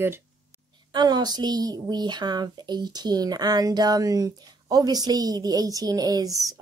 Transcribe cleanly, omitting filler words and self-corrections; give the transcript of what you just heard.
Good. And lastly, we have 18, and obviously the 18 is